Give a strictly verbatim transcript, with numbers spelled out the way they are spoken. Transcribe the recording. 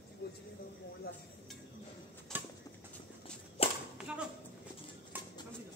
কি বলছিলেন তখন? কেমন লাগে?